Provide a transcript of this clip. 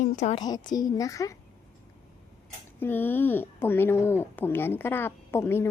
เป็นจอแท้จีนนะคะ อันนี้ปุ่มเมนู ปุ่มย้อนกลับ ปุ่มเมนู